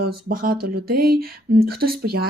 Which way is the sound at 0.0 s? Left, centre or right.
Right.